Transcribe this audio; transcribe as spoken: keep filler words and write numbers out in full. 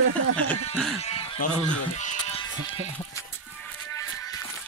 Nasıl?